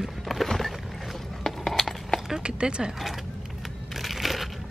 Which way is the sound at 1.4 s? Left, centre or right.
Centre.